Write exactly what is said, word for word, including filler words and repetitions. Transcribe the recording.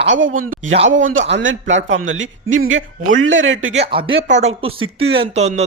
ಯಾವ ಒಂದು ಯಾವ ಒಂದು ಆನ್ಲೈನ್ ಪ್ಲಾಟ್ಫಾರ್ಮ್ ನಲ್ಲಿ ನಿಮ್ಗೆ ಒಳ್ಳೆ ರೇಟಿಗೆ ಅದೇ ಪ್ರಾಡಕ್ಟ್ ಸಿಗ್ತಿದೆ ಅಂತ ಅನ್ನೋದು.